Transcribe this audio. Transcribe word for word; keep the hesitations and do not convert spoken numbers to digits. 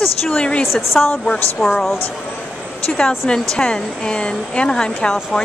This is Julie Reese at SolidWorks World twenty ten in Anaheim, California.